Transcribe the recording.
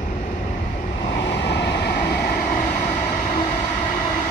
(no speech)